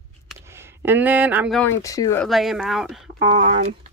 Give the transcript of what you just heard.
And then I'm going to lay them out on